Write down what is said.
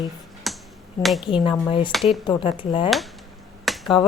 இன்றைக்கி நம்ம எஸ்டேட் தோட்டத்தில்.